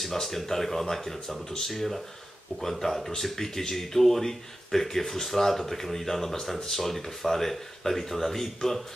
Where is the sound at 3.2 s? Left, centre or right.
Centre.